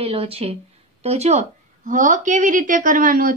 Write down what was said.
છે. તો જો હ કેવી રીતે કરવાનો?